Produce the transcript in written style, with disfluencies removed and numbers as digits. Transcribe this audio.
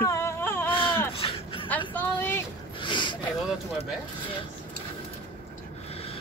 I'm falling. Okay, hold on to my back. Yes.